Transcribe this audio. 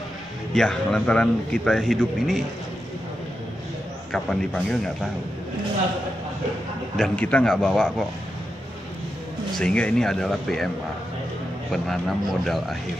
Ya, lantaran kita hidup ini kapan dipanggil nggak tahu. Dan kita nggak bawa kok. Sehingga ini adalah PMA, penanam modal akhir.